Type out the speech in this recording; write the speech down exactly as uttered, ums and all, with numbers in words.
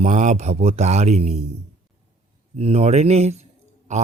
মা ভবতারিণী। নরেনের।